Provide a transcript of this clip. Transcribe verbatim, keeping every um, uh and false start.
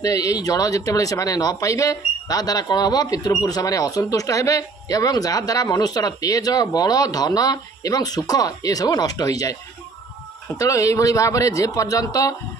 ଏଇ ଜଳ ଯେତେବେଳେ ସେମାନେ ନ ପାଇବେ, ତା ଦ୍ୱାରା କ'ଣ ହେବ? ପିତୃପୁରୁଷମାନେ ଅସନ୍ତୁଷ୍ଟ ହେବେ ଏବଂ ଯାହାଦ୍ୱାରା ମନୁଷ୍ୟର ତେଜ, ବଳ, ଧନ ଏବଂ ସୁଖ ଏସବୁ ନଷ୍ଟ ହୋଇଯାଏ। ତେଣୁ ଏଇଭଳି ଭାବରେ ଯେ ପର୍ଯ୍ୟନ୍ତ।